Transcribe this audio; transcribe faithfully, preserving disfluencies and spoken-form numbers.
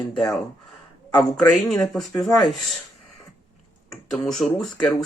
Дело. А в Україні не поспіваєш. Тому що руське, руське.